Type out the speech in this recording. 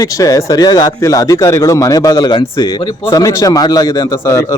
ಸಮೀಕ್ಷೆ ಸರಿಯಾಗಿ ಆಗ್ತಿಲ್ಲ, ಅಧಿಕಾರಿಗಳು ಮನೆ ಬಾಗಿಲಿಗೆ ಅಂಟಿಸಿ ಸಮೀಕ್ಷೆ ಮಾಡಲಾಗಿದೆ ಅಂತ ಸರ್.